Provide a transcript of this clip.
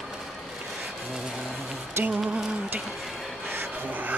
Ding, ding.